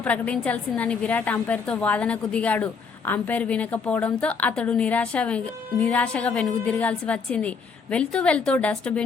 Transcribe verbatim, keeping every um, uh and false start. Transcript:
ప్రకటించాల్సిందని విరాట్ అంపైర్తో వాదనకు దిగాడు. అంపైర్ వినకపోవడంతో అతడు నిరాశ నిరాశగా వెనుదిరగాల్సి వచ్చింది. వెళ్తూ వెళ్తూ డస్ట్ బిన్.